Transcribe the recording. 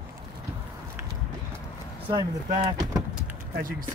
Same in the back. As you can see.